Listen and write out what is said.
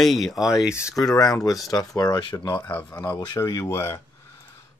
Me, I screwed around with stuff where I should not have, and I will show you where.